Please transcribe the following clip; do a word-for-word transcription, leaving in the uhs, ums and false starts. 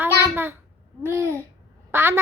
바나나. 바나나.